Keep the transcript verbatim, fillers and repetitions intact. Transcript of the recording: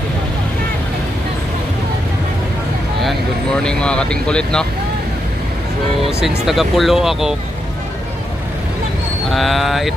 Ayan, good morning mga katingkulit, no? So since taga Pulo ako, uh,